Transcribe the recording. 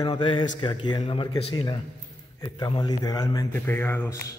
Noté es que aquí en la marquesina estamos literalmente pegados.